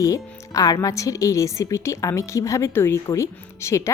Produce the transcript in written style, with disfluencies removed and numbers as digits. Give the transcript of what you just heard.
আর মাছের এই রেসিপিটি আমি কিভাবে তৈরি করি সেটা।